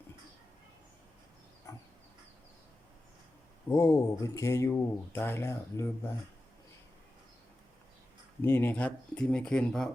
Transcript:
โอ้ เป็น KU ตายแล้ว ลืมไป นี่นะครับที่ไม่ขึ้นเพราะ